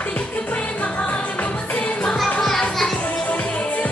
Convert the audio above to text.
You can win my heart and know what's in my heart.